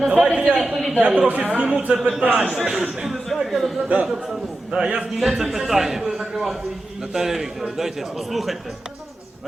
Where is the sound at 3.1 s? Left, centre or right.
Centre.